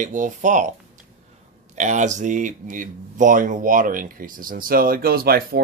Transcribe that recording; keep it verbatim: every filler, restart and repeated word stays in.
Will fall as the volume of water increases. And so it goes by four.